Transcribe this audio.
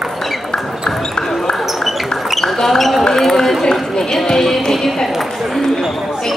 Da blir trekningen i figure 15.